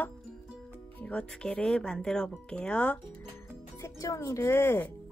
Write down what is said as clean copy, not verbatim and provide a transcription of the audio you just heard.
이거 두 개를 만들어 볼게요. 색종이를